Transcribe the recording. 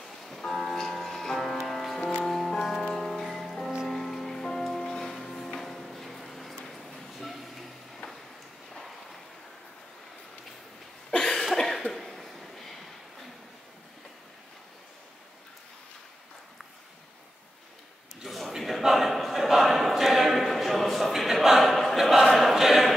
Joshua fit the battle of Jericho, Joshua fit the battle of Jericho.